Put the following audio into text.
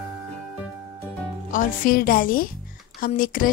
और फिर डालिए हमने क्रश।